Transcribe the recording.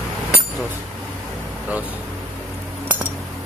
Terus. Terus.